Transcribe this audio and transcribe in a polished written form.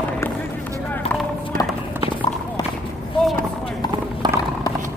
Forward swing.